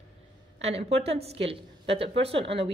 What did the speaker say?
An important skill that a person on a